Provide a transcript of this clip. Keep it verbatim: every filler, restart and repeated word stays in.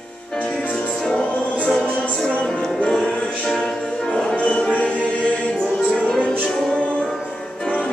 Jesus calls us from the worship of the living ones you're in shore.